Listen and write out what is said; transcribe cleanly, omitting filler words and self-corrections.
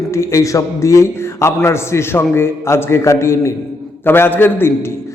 এইসব দিয়েই আপনার স্ত্রীর সঙ্গে আজকে কাটিয়ে নিন। তবে আজকের দিনটি।